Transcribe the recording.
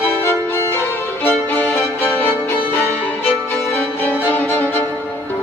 (no speech)